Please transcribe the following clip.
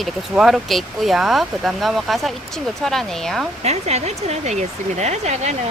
이렇게 조화롭게 있고요. 그 다음 넘어가서 이 친구 철화네요. 자가 철화 되겠습니다. 자가는.